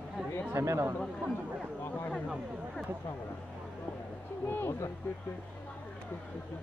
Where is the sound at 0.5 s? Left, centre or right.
Right.